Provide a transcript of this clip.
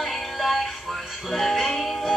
Life worth living.